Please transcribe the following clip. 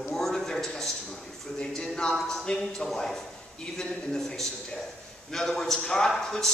Word of their testimony, for they did not cling to life, even in the face of death. In other words, God puts